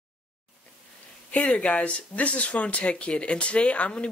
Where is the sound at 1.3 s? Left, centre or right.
Left.